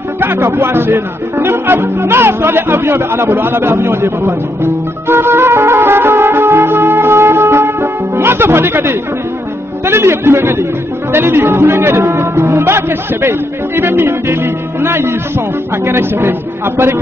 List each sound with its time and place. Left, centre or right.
0.2 s speech: right
5.0 s music: right
9.8 s speech: right